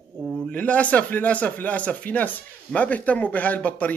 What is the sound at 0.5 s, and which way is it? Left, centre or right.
Speech, left.